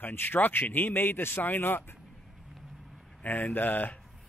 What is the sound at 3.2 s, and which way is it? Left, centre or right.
Speech, left.